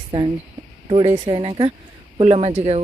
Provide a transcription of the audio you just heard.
అండి. 2 డేస్ అయినాక పుల్ల మజ్జిగ.